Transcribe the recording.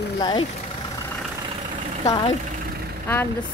Though, and the